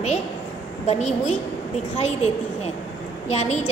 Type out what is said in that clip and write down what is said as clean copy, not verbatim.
में बनी हुई दिखाई देती हैं। यानी।